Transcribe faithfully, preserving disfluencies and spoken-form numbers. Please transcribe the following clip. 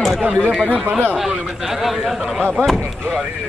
ఇదే పని పని.